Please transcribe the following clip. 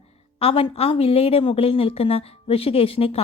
അവൻ ആ വില്ലയുടെ മുകളിൽ നിൽക്കുന്ന ഋഷികേശിനെ.